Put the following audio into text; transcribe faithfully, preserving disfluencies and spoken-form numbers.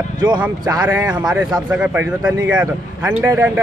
जो हम चाह रहे हैं, हमारे हिसाब से अगर परिवर्तन नहीं गया तो हंड्रेड एंड।